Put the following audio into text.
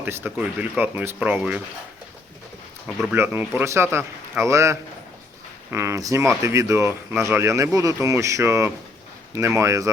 Такою делікатною справою оброблятиму поросята, але знімати відео, на жаль, я не буду, тому що немає.